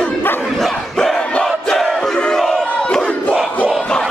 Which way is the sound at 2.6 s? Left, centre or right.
Left.